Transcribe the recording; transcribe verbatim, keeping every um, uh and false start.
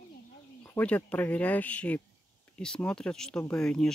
Ходят проверяющие и смотрят, чтобы не